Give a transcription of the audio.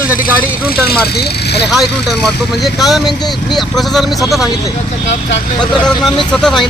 साठी गाडी इकडून टर्न मारती आणि हा इकडून टर्न मारतो. म्हणजे काय, म्हणजे मी प्रशासनाला मी स्वतः सांगितले, पत्रकारांना मी स्वतः सांगितलं.